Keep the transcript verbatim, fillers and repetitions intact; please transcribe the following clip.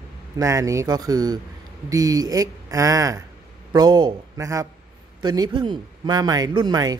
หน้านี้ก็คือ ดี เอ็กซ์ อาร์ Pro นะครับ ตัวนี้เพิ่งมาใหม่รุ่นใหม่